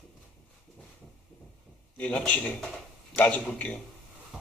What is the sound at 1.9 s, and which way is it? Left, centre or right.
A man's voice, left.